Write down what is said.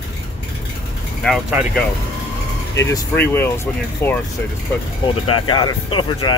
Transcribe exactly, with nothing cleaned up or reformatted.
Now try to go. It just freewheels when you're in fourth, so you just put, pulled it back out of overdrive.